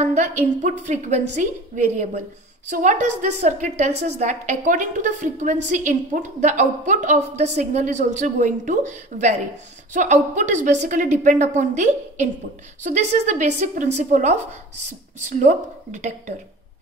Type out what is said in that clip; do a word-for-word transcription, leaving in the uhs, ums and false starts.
On the input frequency variable. So what is this circuit tells us that according to the frequency input, the output of the signal is also going to vary. So output is basically depend upon the input. So this is the basic principle of slope detector.